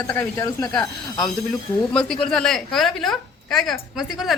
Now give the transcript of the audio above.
आता काय विचारूच नका. आमचं पिलू खूप मस्तीखोर झालंय. हो ना पिलू? काय का मस्तीखोर झालं?